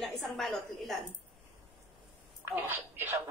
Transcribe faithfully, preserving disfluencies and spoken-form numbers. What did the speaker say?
Isang balot, ilan? Oh. Is- isang.